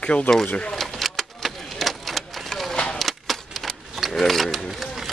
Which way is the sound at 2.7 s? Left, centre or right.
Centre.